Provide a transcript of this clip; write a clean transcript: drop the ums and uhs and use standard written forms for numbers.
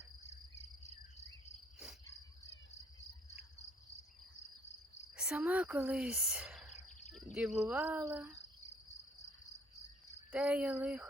Сама колись дівувала, те я лихо.